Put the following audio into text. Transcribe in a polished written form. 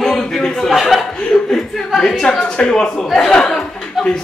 出てきそう。めちゃくちゃ弱そう。